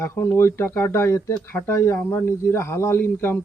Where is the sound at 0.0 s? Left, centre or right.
Left.